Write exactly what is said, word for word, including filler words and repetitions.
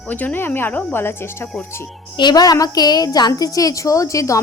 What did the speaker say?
ওই জন্যই আমি আরও বলার চেষ্টা করছি। এবার আমাকে জানতে চেয়েছো যে দম।